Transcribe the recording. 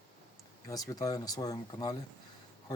Я вас вітаю на своєму каналі.